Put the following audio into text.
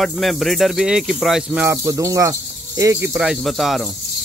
में ब्रीडर भी एक ही प्राइस में आपको दूंगा, एक ही प्राइस बता रहा हूँ।